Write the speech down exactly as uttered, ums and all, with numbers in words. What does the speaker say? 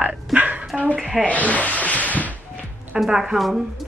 Okay, I'm back home.